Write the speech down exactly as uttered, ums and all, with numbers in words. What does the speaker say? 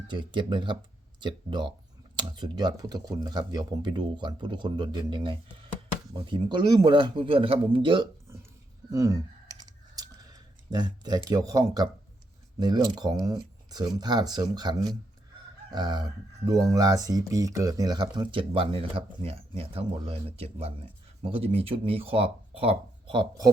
เจอเก็บเลยนะครับเจ็ดดอก สุดยอดพุทธคุณนะครับ เดี๋ยวผมไปดูก่อนพุทธคุณโดดเด่นยังไง บางทีมันก็ลืมหมดนะเพื่อนๆนะครับ ผมเยอะ อืม นะแต่เกี่ยวข้องกับ ในเรื่องของเสริมธาตุเสริมขันธ์ ดวงราศีปีเกิดนี่แหละครับ ทั้ง เจ็ด วันนี่นะครับเนี่ยเนี่ยทั้งหมดเลยนะเจ็ดวันเนี่ยมันก็จะมีชุดนี้ครอบครอบครอบครบ